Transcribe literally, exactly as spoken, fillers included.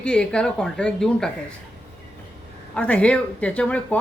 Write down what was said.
एकाला कॉन्ट्रॅक्ट देऊन टाकायचं. आता हे त्याच्यामुळे कॉस्ट.